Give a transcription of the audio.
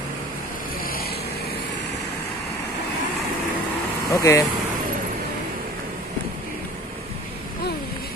Oke.